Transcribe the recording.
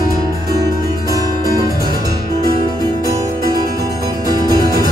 (no speech)